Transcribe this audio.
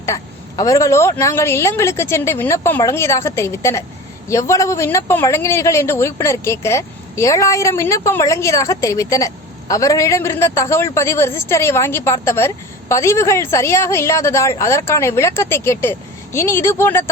அவர்களோ நாங்கள் இல்லங்களுக்கு சென்று விண்ணப்பம் வழங்கியதாக தெரிவித்தனர். எவ்வளவு விண்ணப்பம் வழங்கினீர்கள் என்று உறுப்பினர் கேட்க 7000 விண்ணப்பம் வழங்கியதாக தெரிவித்தனர். அவர்களிடம் இருந்த தகவல் பதிவு ரெஜிஸ்டரை வாங்கி பார்த்தவர் பதிவுகள் சரியாக இல்லாததால் அதற்கான விளக்கத்தை கேட்டு இனி இதுபோன்ற